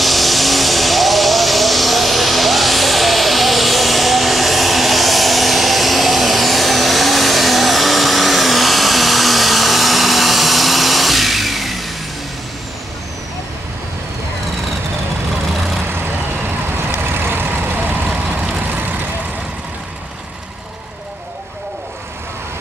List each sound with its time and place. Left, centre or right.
0.0 s vehicle: centre
15.9 s vehicle: right